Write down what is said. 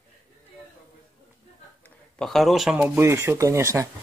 По-хорошему бы еще, конечно,